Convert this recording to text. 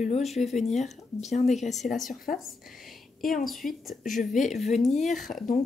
L'eau, je vais venir bien dégraisser la surface et ensuite je vais venir donc